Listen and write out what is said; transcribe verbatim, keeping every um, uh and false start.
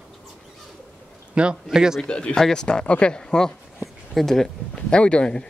No, I guess, that, I guess not. Okay, well, we did it. And we donated.